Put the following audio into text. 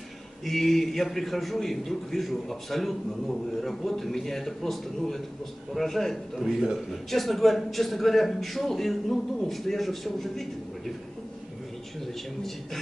И я прихожу и вдруг вижу абсолютно новые работы. Меня это просто, ну, это просто поражает, потому Приятно. Что, честно говоря, шел и, ну, думал, что я же все уже видел вроде бы. Ничего, зачем?